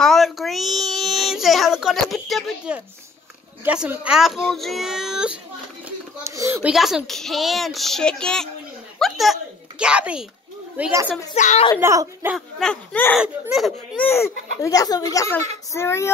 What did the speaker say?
Collard greens and helicopter. We got some apple juice. We got some canned chicken. What the? Gabby! We got some sound. No, no, no, no, no, no. We got some cereal.